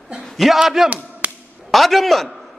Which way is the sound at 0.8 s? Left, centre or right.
Right.